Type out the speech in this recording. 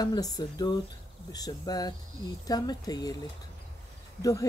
גם לשדות, בשבת, היא איתם מטיילת. דוהרת.